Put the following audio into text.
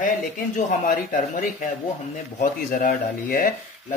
है, लेकिन जो हमारी टर्मरिक है वो हमने बहुत ही ज़रा डाली है।